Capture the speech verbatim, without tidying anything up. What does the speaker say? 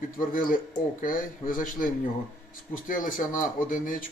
Підтвердили ОК, ви зайшли в нього, спустилися на одиничку.